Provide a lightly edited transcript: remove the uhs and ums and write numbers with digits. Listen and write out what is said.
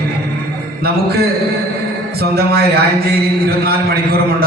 നമുക്ക് സ്വന്തമായി രായഞ്ചേരി 24 മണിക്കൂറുമുണ്ട്.